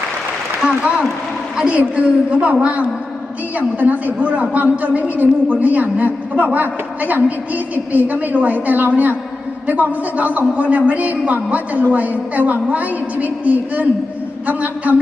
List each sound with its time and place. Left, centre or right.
1.7 s a woman's voice: right